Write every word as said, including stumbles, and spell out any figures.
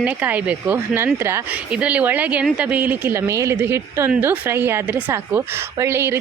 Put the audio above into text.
ಎಣ್ಣೆ ಕಾಯಬೇಕು. ನಂತರ ಇದರಲ್ಲಿ ಒಳಗೆ ಎಂತ ಬೇಯಲಿಕ್ಕಿಲ್ಲ, ಮೇಲಿದು ಹಿಟ್ಟೊಂದು ಫ್ರೈ ಆದರೆ ಸಾಕು. ಒಳ್ಳೆ ಈ.